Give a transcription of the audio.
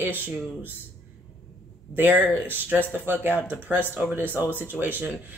Issues. They're stressed the fuck out, depressed over this whole situation.